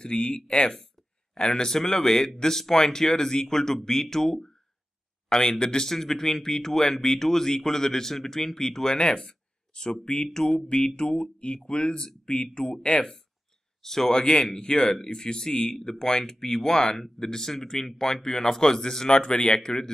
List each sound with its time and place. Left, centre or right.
0.0 s speech: left
8.9 s speech: left
9.2 s a sound: centre
10.0 s speech: left
12.6 s speech: centre
14.1 s speech: left